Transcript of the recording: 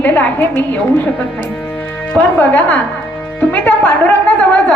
आहे, मी येऊ शकत नाही. पण बघा ना, तुम्ही त्या पांडुरंगाजवळ.